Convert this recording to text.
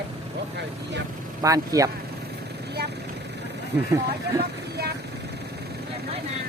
บ้านเขียบ เกียบ ขอจะบอกเกียบ